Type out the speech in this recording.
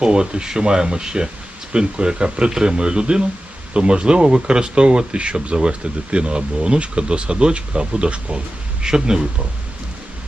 Враховувати, що маємо ще спинку, яка притримує людину, то можливо використовувати, щоб завести дитину або онучка до садочка або до школи, щоб не випало.